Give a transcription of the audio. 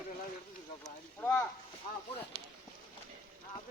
போடு.